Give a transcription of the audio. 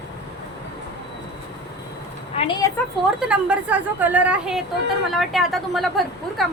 आणि याचा फोर्थ नंबरचा जो कलर आहे तो तर मला वाटते आता तुम्हाला भरपूर.